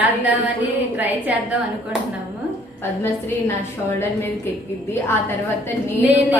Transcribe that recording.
చేద్దామని ట్రై చేద్దాం అనుకుంటున్నాము. పద్మశ్రీ నా షోల్డర్ మీదకి ఎక్కిద్ది, ఆ తర్వాత నేను.